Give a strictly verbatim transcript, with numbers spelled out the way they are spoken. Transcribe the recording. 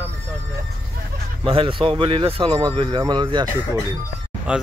Mayli, sog' bo'linglar, salomat bo'linglar, hammalaringiz yaxshi yetib olinglar.